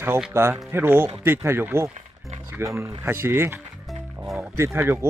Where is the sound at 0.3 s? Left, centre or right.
Right.